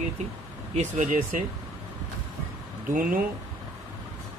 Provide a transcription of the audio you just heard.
थी। इस वजह से दोनों।